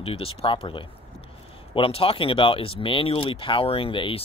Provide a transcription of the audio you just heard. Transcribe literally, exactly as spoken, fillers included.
Do this properly. What I'm talking about is manually powering the A